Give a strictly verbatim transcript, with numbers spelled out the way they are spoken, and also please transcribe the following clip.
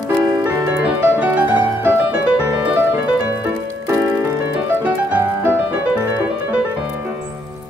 (no speech)